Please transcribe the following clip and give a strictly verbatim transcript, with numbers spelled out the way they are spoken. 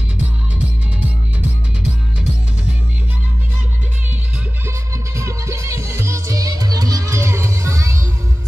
D J B K R.